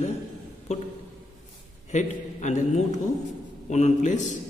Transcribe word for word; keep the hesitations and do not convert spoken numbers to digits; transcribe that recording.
Put head and then move to one one place.